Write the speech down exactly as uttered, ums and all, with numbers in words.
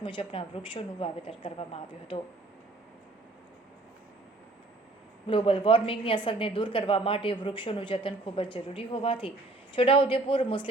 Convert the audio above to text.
મુજબના વૃક્ષોનું વાવેતર કરવામાં આવ્યું હતું. ગ્લોબલ વોર્મિંગની અસરને દૂર કરવા માટે વૃક્ષોનું જતન ખૂબ જ જરૂરી હોવાથી છોટાઉદેપુર મુસ્લિમ.